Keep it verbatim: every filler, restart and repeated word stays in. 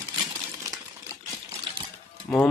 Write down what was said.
Mohammad.